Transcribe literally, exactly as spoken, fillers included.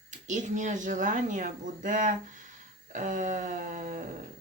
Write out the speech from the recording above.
Їхнє желання буде е,